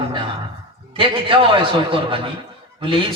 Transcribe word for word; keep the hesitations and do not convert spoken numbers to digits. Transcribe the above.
না। তে কিতা হয় চৌকর পানি বলে এই।